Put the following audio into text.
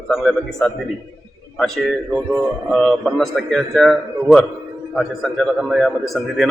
चांगल्यापैकी साथ दिली, असे जवळजवळ 50 टक्क्याच्या वर असे संचालकांना यामध्ये संधी देणं.